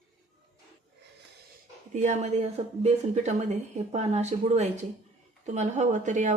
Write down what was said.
यामध्ये असं बेसन पिठामध्ये हे पानं असे बुडवायचे. तुम्हाला हवं तर या.